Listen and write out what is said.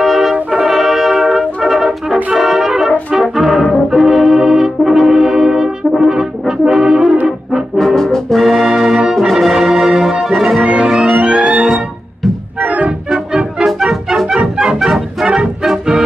(no speech)